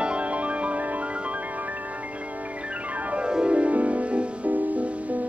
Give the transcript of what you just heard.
(no speech)